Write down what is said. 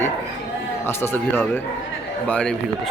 আস্তে আস্তে ভিড় হবে, বাইরে ভিড় হতে।